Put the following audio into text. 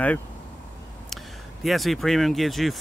The SV Premium gives you